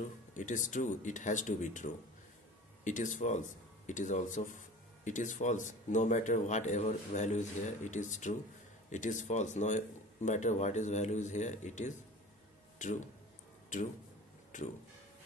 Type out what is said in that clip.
It is true, it has to be true. It is false, it is also it is false. No matter whatever value is here, it is true. It is false, no matter what is value is here, it is true, true, true.